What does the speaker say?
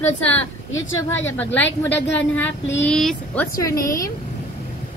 Upload sa YouTube ha, pag-like mo daghan ha, please. What's your name?